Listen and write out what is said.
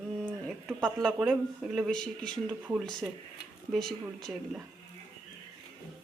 একটু পাতলা করে এগুলো বেশি কি সুন্দর ফুলছে, বেশি ফুলছে এগুলা।